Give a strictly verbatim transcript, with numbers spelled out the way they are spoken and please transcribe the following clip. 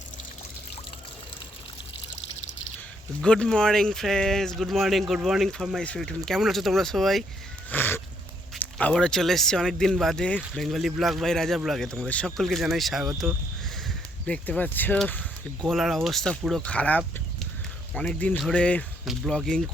Good morning friends, good morning, good morning from my sweet home. কেমন আছো তোমরা সবাই? আবারও চলে এসেছি অনেক দিন বাদে Bengali blog by রাজা ব্লগে তোমাদের সকলকে জানাই স্বাগত। দেখতে পাচ্ছ গলার অবস্থা পুরো খারাপ, অনেক দিন ধরে ব্লগিং।